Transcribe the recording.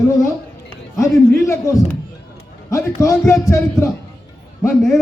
తెలియదా? అది నీళ్ల కోసం, అది కాంగ్రెస్ చరిత్ర. మరి నేను.